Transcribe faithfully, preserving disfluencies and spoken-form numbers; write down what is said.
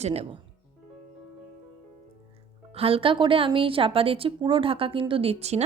নেব। হালকা করে আমি চাপা দিচ্ছি, পুরো ঢাকা কিন্তু দিচ্ছি না।